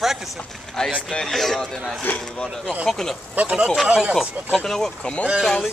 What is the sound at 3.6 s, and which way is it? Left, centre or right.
Speech, centre.